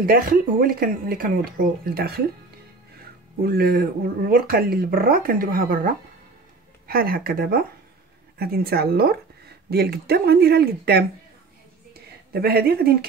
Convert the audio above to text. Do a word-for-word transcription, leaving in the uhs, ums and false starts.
الداخل هو اللي كان اللي كنوضعو لداخل، والورقة اللي لبرا كنديروها برا بحال هكا. دابا غادي نتاع اللور ديال القدام غنديرها لقدام. دابا هذه غادي.